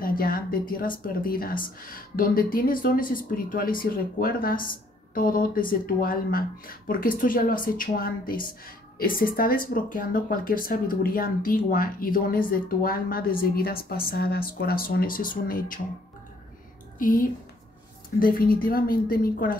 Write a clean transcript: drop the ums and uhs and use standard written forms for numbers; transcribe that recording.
Allá de tierras perdidas, donde tienes dones espirituales y recuerdas todo desde tu alma, porque esto ya lo has hecho antes. Se está desbloqueando cualquier sabiduría antigua y dones de tu alma desde vidas pasadas, corazón, ese es un hecho. Y definitivamente, mi corazón,